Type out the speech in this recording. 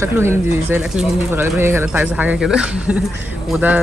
شكله هندي زي الأكل الهندي، فغالبا هي كانت عايزه حاجة كده. وده.